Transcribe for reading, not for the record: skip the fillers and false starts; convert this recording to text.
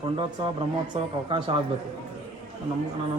ಕೊಂಡೋತ್ಸವ, ಬ್ರಹ್ಮೋತ್ಸವಕ್ಕೆ ಅವಕಾಶ ಆಗಬೇಕು. ನಾನು.